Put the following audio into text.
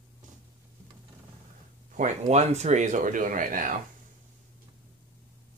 0.13 is what we're doing right now.